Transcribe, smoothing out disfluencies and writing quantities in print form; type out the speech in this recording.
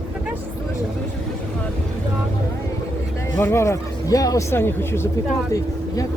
Така ж дуже, дуже, дуже гарно. Дякую. Варвара, я останнє хочу запитати, як